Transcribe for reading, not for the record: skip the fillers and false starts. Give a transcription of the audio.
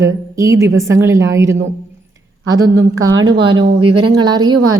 ഈ ദിവസങ്ങളിലായിരുന്നു. അതൊന്നും കാണുവാനോ വിവരങ്ങൾ അറിയുവാനോ.